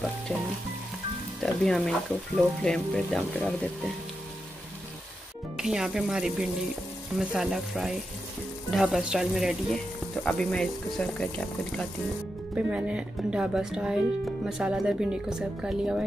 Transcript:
पक जाएंगे। तो अभी हम इनको लो फ्लेम पर दम पर रख देते हैं। यहाँ पे हमारी भिंडी मसाला फ्राई ढाबा स्टाइल में रेडी है। तो अभी मैं इसको सर्व करके आपको दिखाती हूँ। पे मैंने ढाबा स्टाइल मसालादार भिंडी को सर्व कर लिया हुआ है।